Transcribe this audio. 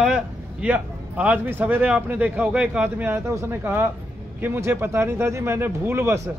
है। या आज भी सवेरे आपने देखा होगा एक आदमी आया था, उसने कहा कि मुझे पता नहीं था जी, मैंने भूलवश।